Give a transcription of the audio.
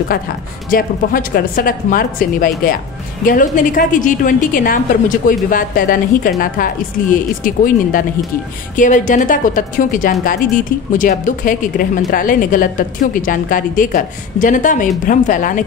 चुका था। जयपुर पहुंचकर सड़क मार्ग से निवाई गया। गहलोत ने लिखा कि G20 के नाम पर मुझे कोई विवाद पैदा नहीं करना था, इसलिए इसकी कोई निंदा नहीं की, केवल जनता को तथ्यों की जानकारी दी थी। मुझे अब दुख है कि गृह मंत्रालय ने गलत तथ्यों की जानकारी देकर जनता में भ्रम फैलाने।